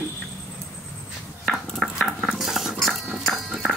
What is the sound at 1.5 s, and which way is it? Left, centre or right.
Dog, centre.